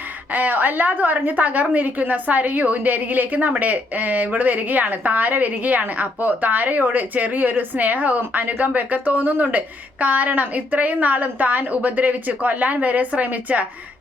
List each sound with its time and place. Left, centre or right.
0.3 s a woman's voice: right